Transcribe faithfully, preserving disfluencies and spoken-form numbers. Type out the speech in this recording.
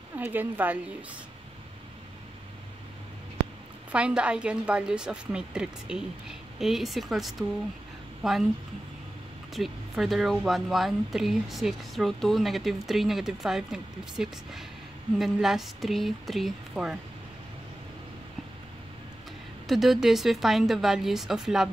Eigenvalues. Find the eigenvalues of matrix A. A is equals to one, three, for the row one, one, three, six, row two, negative three, negative five, negative six, and then last three, three, four. To do this, we find the values of lambda.